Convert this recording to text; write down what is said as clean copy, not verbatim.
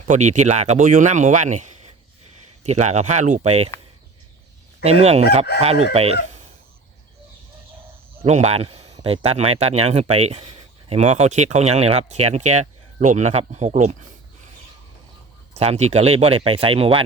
พอดีทิดหลากับโบอยู่น้ำเมื่อวานนี่ ทิดหลากับพาลูกไป ในเมืองมันครับพาลูกไป โรงพยาบาลไปตัดไม้ตัดหยางขึ้นไป ให้หมอเขาเช็คเขาหยังเนี่ยครับ แขนแกล้มนะครับหกล้ม สามทีก็เลยบ่ได้ไปไซเมื่อวาน